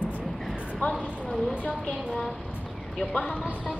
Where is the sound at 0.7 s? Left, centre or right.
Left.